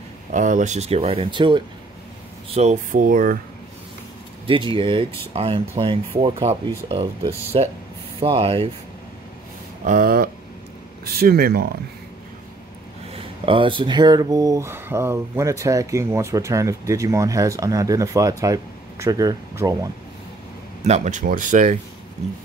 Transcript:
Let's just get right into it. So for Digi-Eggs, I am playing 4 copies of the set 5 Tsumemon. It's inheritable when attacking, once per turn. If Digimon has unidentified type trigger, draw 1. Not much more to say.